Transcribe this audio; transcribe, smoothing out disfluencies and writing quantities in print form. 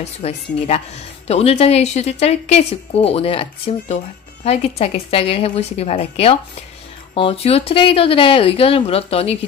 수가 있습니다. 오늘 장의 이슈를 짧게 짚고 오늘 아침 또 활기차게 시작을 해보시길 바랄게요. 주요 트레이더들의 의견을 물었더니.